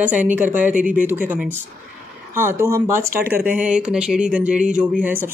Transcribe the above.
सहन नहीं कर पाया तेरी बेतुके कमेंट्स। हाँ, तो हम बात स्टार्ट करते हैं एक नशेड़ी गंजेड़ी जो भी है सब।